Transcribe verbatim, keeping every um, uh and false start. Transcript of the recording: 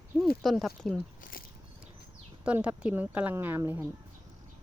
นี่ต้นทับทิม ต้นทับทิมมันกำลังงามเลยค่ะ